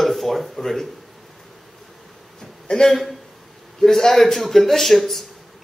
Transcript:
Before already. And then there is added two conditions.